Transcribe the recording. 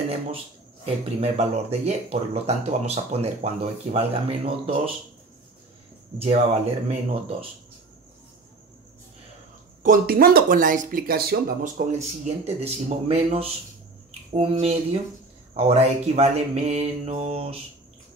Tenemos el primer valor de y, por lo tanto vamos a poner cuando equivalga a menos 2, y va a valer menos 2. Continuando con la explicación, vamos con el siguiente, decimos menos un medio, ahora equivale menos